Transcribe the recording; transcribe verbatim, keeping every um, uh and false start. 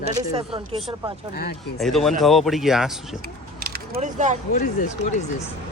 That is saffron, કેસર પાછળ. એ તો મને ખબર પડી ગઈ આ શું છે. What is that? What is this? What is this?